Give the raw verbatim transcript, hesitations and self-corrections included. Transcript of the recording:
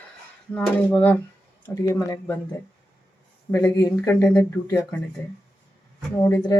ನಾನು ಇವಾಗ ಅಡುಗೆ ಮನೆಗೆ ಬಂದೆ. ಬೆಳಗ್ಗೆ ಎಂಟು ಗಂಟೆಯಿಂದ ಡ್ಯೂಟಿ ಹಾಕೊಂಡಿದ್ದೆ. ನೋಡಿದರೆ.